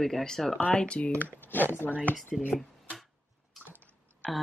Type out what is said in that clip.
We go. So I do, this is what I used to do.